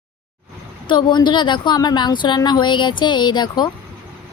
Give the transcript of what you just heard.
তো বন্ধুরা দেখো, আমার মাংস রান্না হয়ে গেছে, এই দেখো।